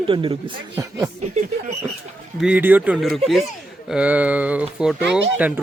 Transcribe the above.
20 rupees. Video 20 rupees, photo 10.